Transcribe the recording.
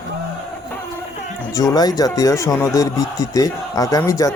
জুলাই জাতীয় সনদের ভিত্তিতে আগামী।